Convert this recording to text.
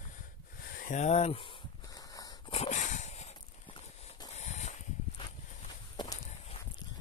Yan.